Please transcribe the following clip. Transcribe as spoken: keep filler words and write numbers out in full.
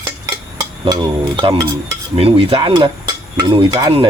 เราทำเมนูอีสานนะเมนูอีสานใน